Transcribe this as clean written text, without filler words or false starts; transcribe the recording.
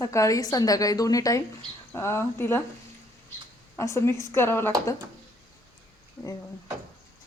सकाळी संध्याकाळी दोन्ही टाईम तिला असं मिक्स करावं लागतं. हे बघा.